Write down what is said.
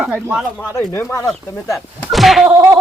મારો મારો એને મારો તમે તાર.